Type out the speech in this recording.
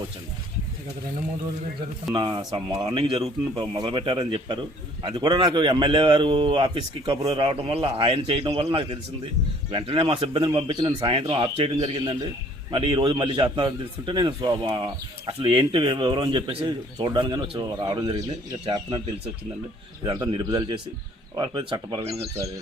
వచ్చాను. గత 2-3 రోజులుగా జరుగుతున్న మార్నింగ్ జరుగుతుంది, మొదలుపెట్టారని చెప్పారు. అది కూడా నాకు ఎమ్మెల్యే గారు ఆఫీస్కి కబురు రావడం వల్ల, ఆయన చేయడం వల్ల నాకు తెలిసింది. వెంటనే మా సిబ్బందిని పంపించి నేను సాయంత్రం ఆఫ్ చేయడం జరిగిందండి. మళ్ళీ ఈ రోజు మళ్ళీ చేస్తున్నారని తెలుస్తుంటే నేను అసలు ఏంటి వివరం అని చెప్పేసి చూడడానికి వచ్చి రావడం జరిగింది. ఇక చేస్తున్నారని తెలిసి వచ్చిందండి. ఇదంతా నిలుపుదల చేసి వాళ్ళపై చట్టపరమైన చర్య.